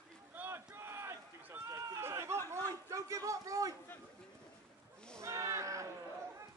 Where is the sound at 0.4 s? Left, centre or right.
Right.